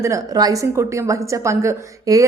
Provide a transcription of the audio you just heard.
Rising Kottiyam വഹിച്ച പങ്ക്.